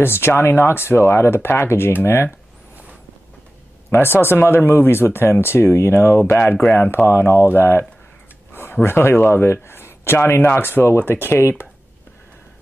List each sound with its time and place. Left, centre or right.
0.0 s speech: left
3.9 s speech: left
8.8 s speech: left